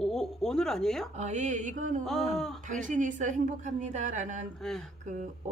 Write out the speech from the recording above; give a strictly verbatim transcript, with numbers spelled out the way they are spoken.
오, 오늘 아니에요? 아, 예, 이거는 아, 당신이 있어 행복합니다라는 네. 그.